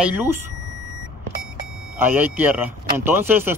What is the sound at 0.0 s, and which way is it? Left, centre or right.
Speech, centre.